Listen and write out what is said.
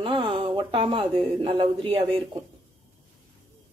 ஒட்டாமல் அது நல்லா உதிரியாகவே இருக்கும்.